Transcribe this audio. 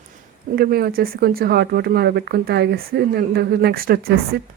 ఇంకా మేము వచ్చేసి కొంచెం హాట్ వాటర్ మరగబెట్టుకుని తాగేసి నెక్స్ట్ వచ్చేసి.